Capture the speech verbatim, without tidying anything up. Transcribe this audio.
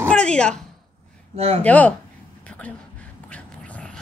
করে দিয়ে দাও, দেবো।